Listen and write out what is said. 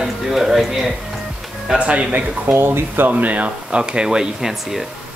You do it right here. That's how you make a quality thumbnail. Okay, wait, you can't see it.